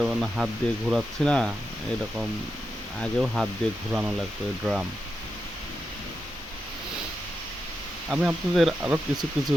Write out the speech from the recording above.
হাত দিয়ে ঘোরাচ্ছি না, এরকম আগেও হাত দিয়ে ঘোরানো লাগতো এই ড্রাম। আমি আপনাদের আরও কিছু কিছু।